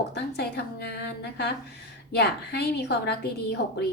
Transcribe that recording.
ตั้งใจทำงานนะคะ อยากให้มีความรักดีๆ6เหรี